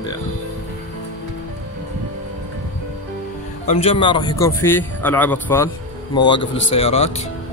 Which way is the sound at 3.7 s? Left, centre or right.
Centre.